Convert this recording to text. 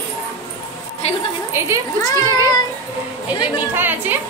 এই যে পুচকিটাকে, এই যে মিঠাই আছে।